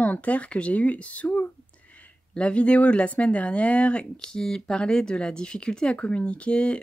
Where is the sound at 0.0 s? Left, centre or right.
Left.